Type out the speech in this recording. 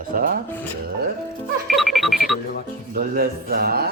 쓱. 고추 돌려막기. 놀랬어.